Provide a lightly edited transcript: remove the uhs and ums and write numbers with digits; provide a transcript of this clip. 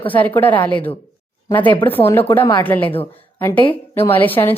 ఒకసారి కూడా రాలేదు. నాతో ఎప్పుడు ఫోన్లో కూడా మాట్లాడలేదు. అంటే నువ్వు మలేషియా నుంచి.